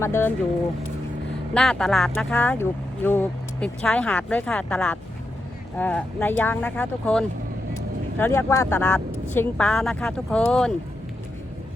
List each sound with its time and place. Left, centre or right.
0.0 s speech: centre
1.5 s speech: centre